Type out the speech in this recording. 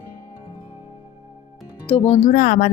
তো বন্ধুরা, আমাদের।